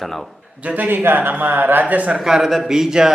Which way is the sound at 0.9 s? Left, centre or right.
Right.